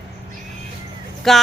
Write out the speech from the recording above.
का।